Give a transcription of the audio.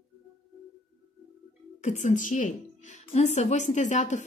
Cât sunt și ei. Însă voi sunteți de altă